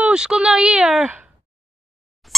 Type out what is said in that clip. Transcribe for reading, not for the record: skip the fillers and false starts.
Kom nou hier.